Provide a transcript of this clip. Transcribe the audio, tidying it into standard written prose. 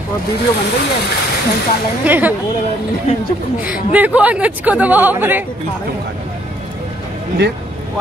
और वीडियो बन रही है, देखो अनुज को तो बाप रे।